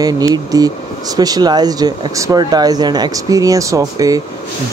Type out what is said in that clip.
Need the specialized expertise and experience of a.